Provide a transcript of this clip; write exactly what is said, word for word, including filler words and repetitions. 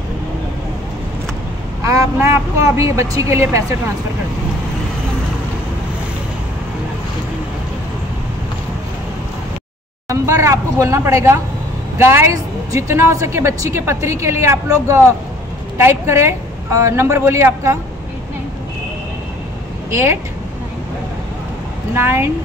आप मैं आपको अभी बच्ची के लिए पैसे ट्रांसफ़र करती हूँ। नंबर आपको बोलना पड़ेगा। गाइस, जितना हो सके बच्ची के पथरी के लिए आप लोग टाइप करें। नंबर बोलिए आपका। Eight nine.